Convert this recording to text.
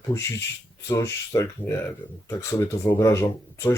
Puścić coś, tak nie wiem, tak sobie to wyobrażam, coś.